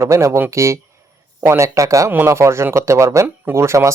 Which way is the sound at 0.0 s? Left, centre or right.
Right.